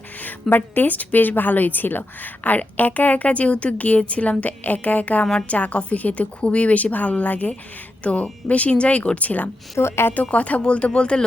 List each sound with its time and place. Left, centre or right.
0.5 s a woman's voice: left
9.7 s speech: left
10.2 s a woman's voice: left